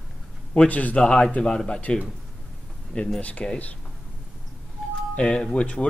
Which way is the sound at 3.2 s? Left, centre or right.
Left.